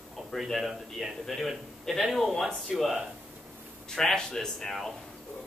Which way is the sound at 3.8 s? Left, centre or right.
Centre.